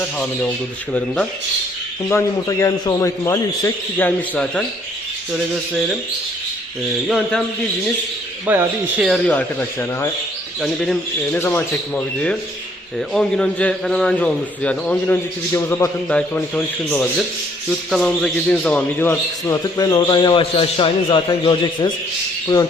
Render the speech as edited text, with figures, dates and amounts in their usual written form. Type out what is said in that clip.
Hamile olduğu dışkılarından. Bundan yumurta gelmiş olma ihtimali yüksek ki gelmiş zaten. Şöyle gösterelim. Yöntem bildiğiniz bayağı bir işe yarıyor arkadaşlar. Yani benim ne zaman çektim o videoyu? 10 gün önce falan anca olmuştur yani. 10 gün önceki videomuza bakın. Belki 12-13 gün de olabilir. YouTube kanalımıza girdiğiniz zaman videolar kısmına tıklayın. Oradan yavaş yavaş aşağı inin, zaten göreceksiniz. Bu yöntem.